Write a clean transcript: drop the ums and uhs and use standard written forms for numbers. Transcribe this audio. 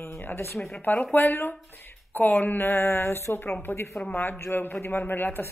Adesso mi preparo quello con sopra un po' di formaggio e un po' di marmellata.